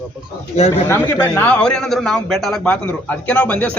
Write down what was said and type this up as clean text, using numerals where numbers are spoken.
ನಮಗೆ ನಾವು ಅವ್ರೇನಂದ್ರು, ನಾವು ಬೆಟ್ಟ ಅಲಕ್ ಬಾತಂದ್ರು, ಅದಕ್ಕೆ ನಾವು ಬಂದೇವ್ ಸರ್.